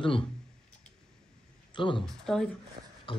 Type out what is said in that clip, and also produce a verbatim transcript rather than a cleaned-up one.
Doydun mu? Doymadın mı? Doydum.